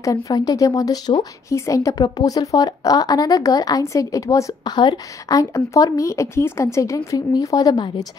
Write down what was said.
Confronted him on the show. He sent a proposal for another girl and said it was her, and for me, he is considering me for the marriage.